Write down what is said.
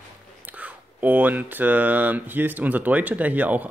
Und hier ist unser Deutscher, der hier auch